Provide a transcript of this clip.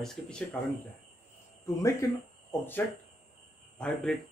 इसके पीछे कारण क्या है? To make an object vibrate.